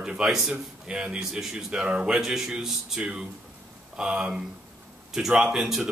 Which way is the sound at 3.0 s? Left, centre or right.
Centre.